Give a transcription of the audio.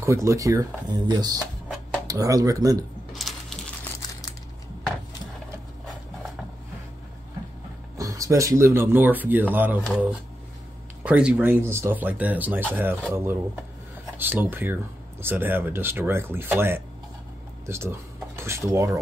Quick look here, and yes, I highly recommend it. Especially living up north, you get a lot of crazy rains and stuff like that. It's nice to have a little slope here instead of have it just directly flat, just to push the water.